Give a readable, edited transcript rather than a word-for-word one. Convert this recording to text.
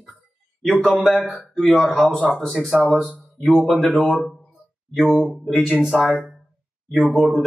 You come back to your house after 6 hours, you open the door, you reach inside, you go to